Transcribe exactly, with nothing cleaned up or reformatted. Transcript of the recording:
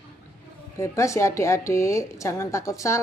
Bebas ya adik-adik, jangan takut salah.